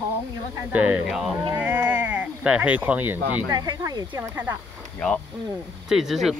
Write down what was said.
有没有看到？对，有。哎，戴黑框眼镜。戴黑框眼镜有没有看到？有。嗯。这只是。